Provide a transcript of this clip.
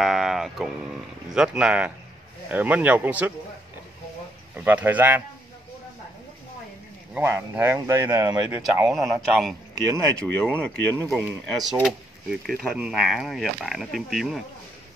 Cũng rất là mất nhiều công sức và thời gian. Các bạn thấy không, đây là mấy đứa cháu là nó trồng kiến này, chủ yếu là kiến vùng ESO. Thì cái thân lá nó hiện tại nó tím tím này.